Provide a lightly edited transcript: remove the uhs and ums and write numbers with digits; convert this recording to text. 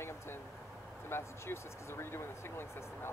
Binghamton to Massachusetts because they're redoing the signaling system out.